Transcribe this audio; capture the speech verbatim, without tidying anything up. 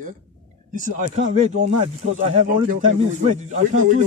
Listen, I can't wait all night because I have already ten minutes wait. I can't do.